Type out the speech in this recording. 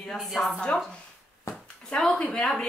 Assaggio. Siamo qui per aprire.